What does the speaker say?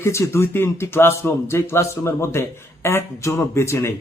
দেখেছি 2-3টি ক্লাসরুম, যে ক্লাসরুমের মধ্যে একজনও বেঁচে নেই।